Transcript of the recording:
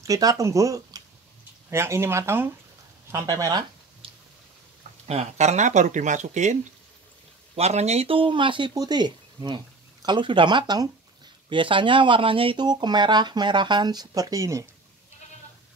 Kita tunggu yang ini matang sampai merah. Nah, karena baru dimasukin, warnanya itu masih putih. Kalau sudah matang, biasanya warnanya itu kemerah-merahan seperti ini.